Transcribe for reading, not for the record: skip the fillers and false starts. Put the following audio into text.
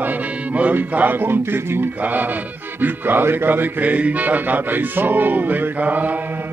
Mauka kontetinka, uka de ka de keita kata iso de ka.